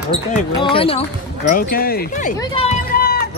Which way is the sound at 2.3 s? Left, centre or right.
Centre.